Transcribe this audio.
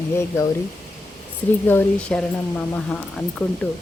హే గౌరీ, శ్రీ గౌరీ శరణం మమః అనుకుంటూ.